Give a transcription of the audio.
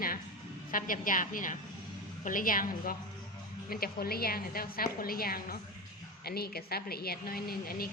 นะ สับหยาบๆ นี่นะ คนละอย่างหันก่อ มันจะคนละอย่างนะเจ้า สับคนละอย่างเนาะ อันนี้ก็สับละเอียดหน่อยนึ่ง อันนี้